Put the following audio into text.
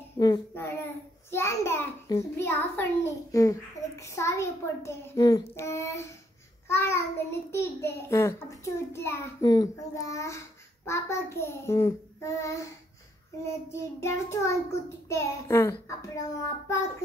நான் ஏன்டா இப்படி ஆஃப் பண்ணி அதுக்கு சாவியை போட்டு காலை அங்க நிறுத்திட்டு அப்படி வீட்டுல அங்க பாப்பாக்கு ட்ரெஸ் வாங்கி கொடுத்துட்டு அப்புறம் அப்பாவுக்கு.